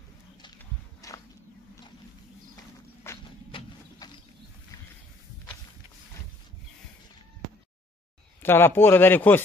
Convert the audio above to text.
चला पोरं झाले खुश.